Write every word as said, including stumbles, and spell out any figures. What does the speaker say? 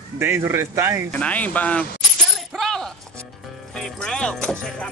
Dangerous things. And I ain't buying. Sell it Prada. Hey, bro, check out.